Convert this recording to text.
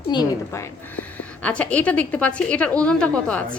নিয়ে নিতে পারেন। আচ্ছা, এটা দেখতে পাচ্ছি, এটার ওজনটা কত আছে?